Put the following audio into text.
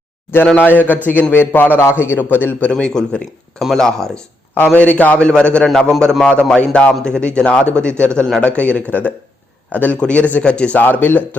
ஜனநாயக கட்சியின் வேட்பாளராக இருப்பதில் பெருமை கொள்கிறேன். கமலா ஹாரிஸ். அமெரிக்காவில் வருகிற நவம்பர் மாதம் 5ஆம் தேதி ஜனாதிபதி தேர்தல் நடக்க இருக்கிறது. அதில் குடியரசுக் கட்சி சார்பில்